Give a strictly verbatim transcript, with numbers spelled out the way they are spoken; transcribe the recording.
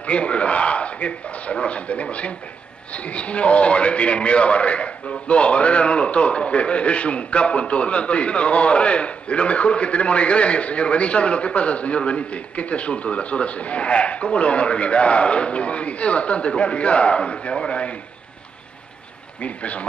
¿Qué pasa? ¿Qué pasa? ¿No nos entendemos siempre? Sí. Oh, le tienen miedo a Barrera. No, a Barrera no lo toque, jefe. Es un capo en todo el sentido. No, es lo mejor que tenemos en el gremio, señor Benítez. ¿Sabe lo que pasa, señor Benítez? Que este asunto de las horas extras, ¿cómo lo vamos a arreglar? Es muy difícil. Es bastante complicado. Desde ahora hay mil pesos más.